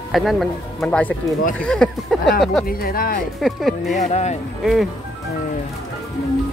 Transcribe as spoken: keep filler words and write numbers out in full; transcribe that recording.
ไอ้นั่นมันมัน widescreen อ่ามุกนี้ใช้ได้มุกนี้เอาได้ อืม เออ